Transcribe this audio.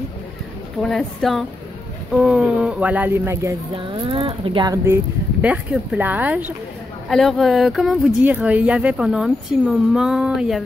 Pour l'instant, voilà les magasins. Regardez, Berck Plage. Alors, comment vous dire, il y avait pendant un petit moment, il y